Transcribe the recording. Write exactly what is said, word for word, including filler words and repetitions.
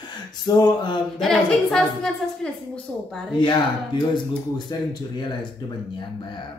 So um that was And I think about it. Sasingathi sasiphinde sibusobhari. Yeah, because ngoku we're starting to realize into yoba nyhani bayahamba.